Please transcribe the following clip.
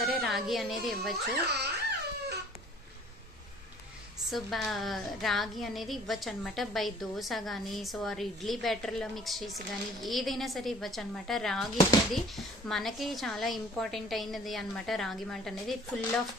సరే రాగి అనేది ఇవ్వచ్చు. సో రాగి అనేది ఇవ్వచ్చు అనమాట. బై దోశ కానీ, సో are idli బ్యాటర్లో mix చేసి కానీ ఏదైనా సరే ఇవ్వచ్చు అనమాట. రాగి అనేది మనకి చాలా ఇంపార్టెంట్ అయినది అనమాట. రాగి మాల్ట్ అనేది ఫుల్ ఆఫ్